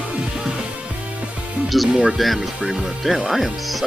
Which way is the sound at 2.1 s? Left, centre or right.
Centre.